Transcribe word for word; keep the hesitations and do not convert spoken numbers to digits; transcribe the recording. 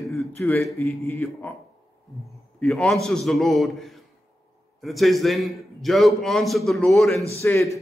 To he, he, he answers the Lord. And it says, "Then Job answered the Lord and said,